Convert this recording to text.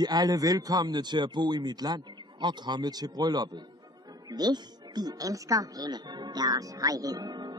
Alle velkomne til at bo i mit land og komme til brylluppet. Hvis de elsker hende, deres højhed.